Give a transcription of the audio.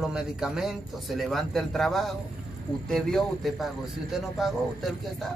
Los medicamentos, se levanta el trabajo, usted vio, usted pagó. Si usted no pagó, usted el que está.